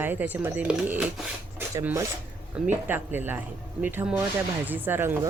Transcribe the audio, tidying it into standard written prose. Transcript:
आहे. त्याच्यामध्ये मी 1 चम्मच मीठ टाकलेलं आहे. मिठामुळं त्या भाजीचा रंग.